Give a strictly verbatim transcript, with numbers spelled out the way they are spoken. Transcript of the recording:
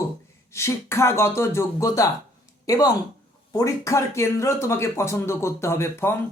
শিক্ষাগত যোগ্যতা এবং পরীক্ষার কেন্দ্র তোমাকে পছন্দ করতে হবে। ফর্ম।